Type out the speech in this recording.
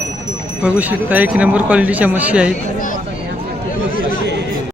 बघू शकता, एक नंबर क्वालिटीच्या म्हशी आहेत.